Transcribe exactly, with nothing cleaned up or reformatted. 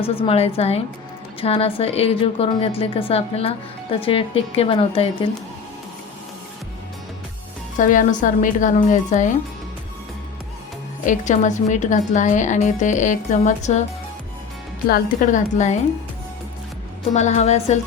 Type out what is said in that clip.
असंच मळायचं आहे. छान असं एकजीव करून घेतले कसं आपल्याला त्याचे टिक्के बनवता येतील. चवीनुसार मीठ घालून घ्यायचं आहे. एक चमच मीठ घातलं आहे आणि ते एक चमच लाल तिखट घातलं आहे. तुम्हाला हवं असेल.